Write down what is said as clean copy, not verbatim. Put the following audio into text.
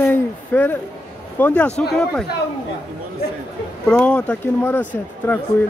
Em feira Pão de Açúcar, né, pai? Pronto, aqui no Moda Center, tranquilo.